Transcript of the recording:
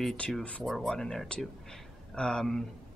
3241 in there too.